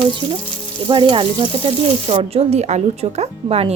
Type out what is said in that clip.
হয়েছিল। এবার এই আলু ভাতাটা দিয়ে এই চটজলদি আলুর চোখা বানিয়ে।